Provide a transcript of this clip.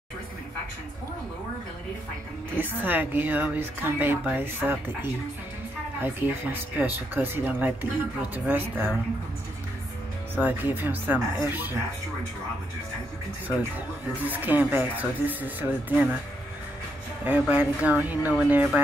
Risk of infections or a lower ability to fight them may This tiger, he always come back by himself to eat. I give him special because he don't like to eat with the rest of them. So I give him something extra. So he just came back. So this is his dinner. Everybody gone. He knew when everybody.